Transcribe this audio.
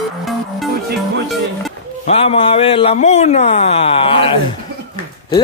Cuchi, cuchi. Vamos a ver la muna.